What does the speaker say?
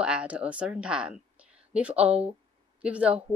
At a certain time. Leave the.